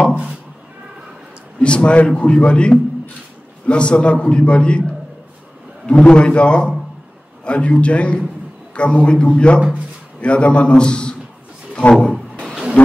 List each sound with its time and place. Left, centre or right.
1.6 s a man's voice: left
5.9 s a man's voice: left
12.8 s a sound: left